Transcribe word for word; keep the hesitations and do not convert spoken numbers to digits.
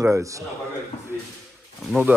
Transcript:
Нравится. Она багажник светит. Ну да.